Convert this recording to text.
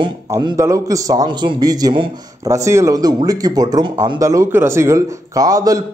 அந்த அளவுக்கு சாங்ஸும் பிஜிஎம்மும் ரசிகர்களை வந்து உலுக்கி போற்றும். அந்த அளவுக்கு ரசிகர்கள் காதல்.